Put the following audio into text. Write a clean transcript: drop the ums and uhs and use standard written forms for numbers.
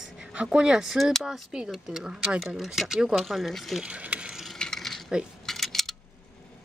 箱にはスーパースピードっていうのが書いてありました。よくわかんないですけど。はい。